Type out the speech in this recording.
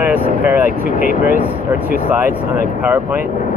Wanted us to prepare like two papers or two slides on like PowerPoint.